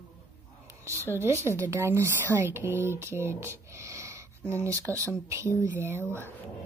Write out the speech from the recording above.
So this is the dinosaur I created. And then it's got some poo there.